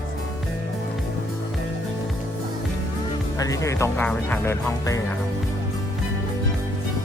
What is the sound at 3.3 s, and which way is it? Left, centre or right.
Speech, centre.